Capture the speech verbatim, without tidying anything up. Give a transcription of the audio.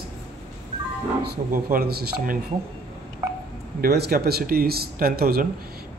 So go for the system info. Device capacity is ten thousand.